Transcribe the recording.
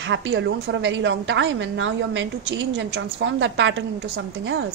Happy alone for a very long time, and now you're meant to change and transform that pattern into something else.